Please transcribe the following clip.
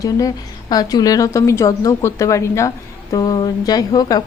জন্যে চুলেরও তো আমি যত্নও করতে পারি না। তো যাই হোক।